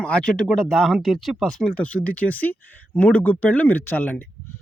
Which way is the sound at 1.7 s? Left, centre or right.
Left.